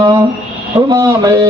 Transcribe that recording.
Uma.